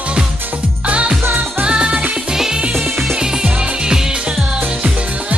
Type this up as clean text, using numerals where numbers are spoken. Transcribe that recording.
Of my body heat. Tell me, is your love true?